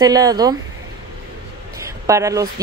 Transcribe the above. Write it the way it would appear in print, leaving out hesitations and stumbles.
Lado, para los